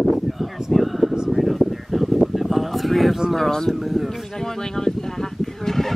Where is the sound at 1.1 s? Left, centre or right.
Centre.